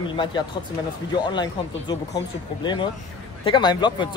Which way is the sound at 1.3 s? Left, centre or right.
Centre.